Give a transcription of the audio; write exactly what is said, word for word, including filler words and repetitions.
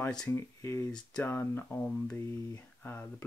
Lighting is done on the, uh, the